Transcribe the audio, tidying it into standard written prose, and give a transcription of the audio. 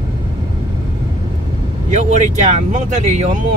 Yuav ua li cas Hmoob thiaj li yuav muaj.